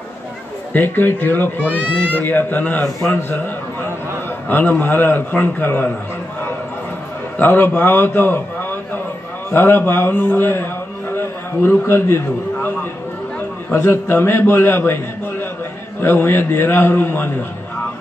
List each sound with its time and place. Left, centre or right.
0.7 s a man's voice: left
7.3 s a man's voice: left
10.3 s a sound: left
13.7 s a man's voice: left
16.0 s a man's voice: left